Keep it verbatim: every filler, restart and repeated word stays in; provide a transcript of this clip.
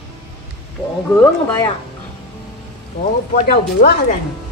Bỏ gứa mà bà ạ. Bỏ bỏ đầu gứa rồi.